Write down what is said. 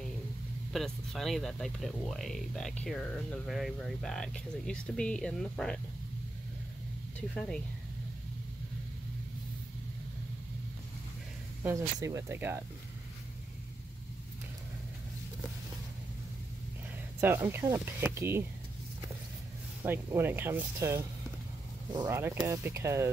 But it's funny that they put it way back here in the very, very back, because it used to be in the front. Too funny. Let's just see what they got. So I'm kind of picky, like when it comes to erotica, because